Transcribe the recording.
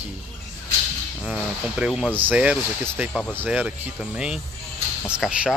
Comprei umas zeros aqui, essa Itaipava zero aqui também. Umas cachaças.